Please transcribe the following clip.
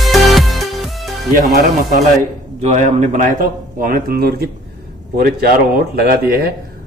ये हमारा मसाला जो है हमने बनाया था वो हमने तंदूर की पूरे चारों ओर लगा दिए है।